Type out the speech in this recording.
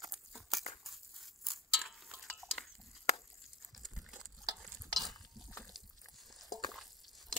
(no speech)